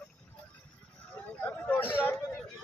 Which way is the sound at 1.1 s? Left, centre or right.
Left.